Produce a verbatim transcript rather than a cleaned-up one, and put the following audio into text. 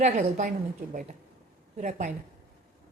సూర్యాకు పైన ఉన్నాయి చూడు బయట, సూర్యాకు పైన.